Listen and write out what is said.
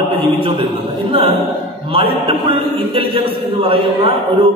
ജീവിച്ചുകൊണ്ടിരുന്നത്. ഇന്ന് multiple intelligence എന്ന് പറയുന്ന ഒരു